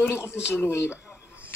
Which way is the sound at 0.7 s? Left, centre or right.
Left.